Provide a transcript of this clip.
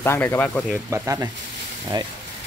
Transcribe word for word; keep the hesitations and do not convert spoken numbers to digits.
Tắc đây các bác có thể bật tắt này. Đấy.